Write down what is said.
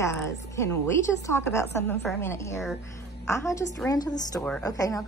Guys, can we just talk about something for a minute here? I just ran to the store. Okay, now